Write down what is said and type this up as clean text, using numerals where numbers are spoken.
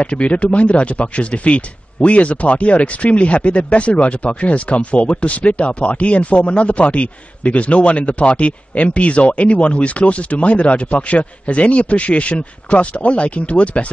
Attributed to Mahinda Rajapaksa's defeat. We as a party are extremely happy that Basil Rajapaksa has come forward to split our party and form another party, because no one in the party, MPs or anyone who is closest to Mahinda Rajapaksa has any appreciation, trust or liking towards Basil.